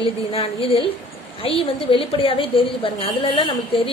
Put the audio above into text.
எழுதினான். இதில் ஐ வந்து வெளிப்படையாகவே தெரியுது பாருங்க, அதுல எல்லாம் நமக்கு தெரியும்.